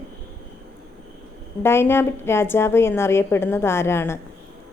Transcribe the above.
Dynamite രാജാവ് എന്നറിയപ്പെടുന്നതാരാണ്?